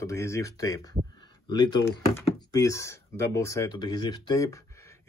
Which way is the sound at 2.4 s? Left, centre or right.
Centre.